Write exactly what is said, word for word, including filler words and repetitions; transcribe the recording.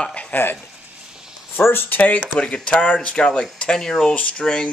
Head. First take with a guitar that's got like ten year old strings.